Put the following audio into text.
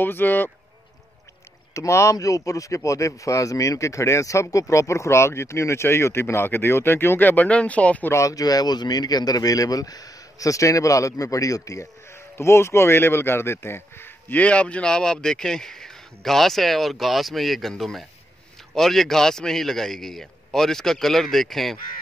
तमाम जो ऊपर उसके पौधे ज़मीन के खड़े हैं, सबको प्रॉपर खुराक जितनी उन्हें चाहिए होती बना के दिए होते हैं, क्योंकि अबंडेंस ऑफ खुराक जो है वो ज़मीन के अंदर अवेलेबल सस्टेनेबल हालत में पड़ी होती है, तो वो उसको अवेलेबल कर देते हैं। ये आप जनाब आप देखें, घास है और घास में ये गंदम है और ये घास में ही लगाई गई है और इसका कलर देखें।